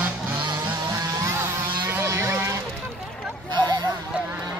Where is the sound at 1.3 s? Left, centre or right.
Right.